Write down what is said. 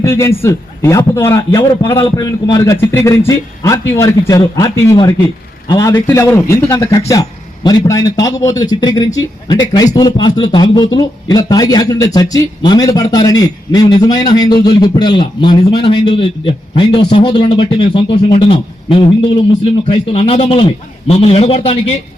Intelligence app ద్వారా ఎవరు పగడాల ప్రవీణ్ కుమార్ గా చిత్రీకరించి ఆర్టీవీ వారికి ఇచ్చారు? ఆర్టీవీ వారికి ఆ వ్యక్తులు ఎవరు? ఎందుకంత కక్ష? మరి ఇప్పుడు ఆయన తాగుబోతుగా చిత్రీకరించి, అంటే క్రైస్తవులు పాస్టర్లు తాగుబోతులు ఇలా తాగి యాక్సిడెంట్ చచ్చి మా మీద పడతారని మేము నిజమైన హైందవుల జోలికి ఎప్పుడు వెళ్ళాల. మా నిజమైన హైందవ సహోదరులను బట్టి మేము సంతోషంగా ఉంటున్నాం. మేము హిందువులు, ముస్లింలు, క్రైస్తవులు అన్నదమ్ములమే. మమ్మల్ని విడగొడటానికి.